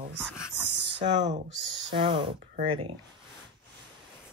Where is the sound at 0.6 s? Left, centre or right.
Left.